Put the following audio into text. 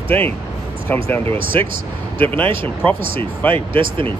This comes down to a 6. Divination, prophecy, fate, destiny,